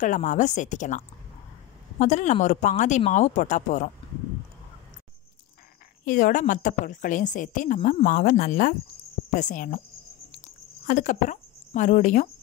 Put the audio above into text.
கடலை மாவை சேர்த்திக்கலாம். முதல்ல நம்ம ஒரு பாதி மாவு போட்டால் போகிறோம். இதோட மற்ற பொருட்களையும் சேர்த்து நம்ம மாவை நல்லா பிசையணும். அதுக்கப்புறம் மறுபடியும்.